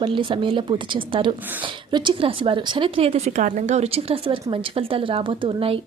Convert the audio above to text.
పనులు ఈ సమయంలో పూర్తి చేస్తారు. వృశ్చిక రాశి వారు శని త్రయోదశి కారణంగా వృశ్చిక రాశి వారికి మంచి ఫలితాలు రాబోతూ ఉన్నాయి.